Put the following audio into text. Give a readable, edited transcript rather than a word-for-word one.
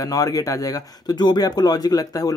Nor gate आ जाएगा। तो जो भी आपको लॉजिक लगता है वो।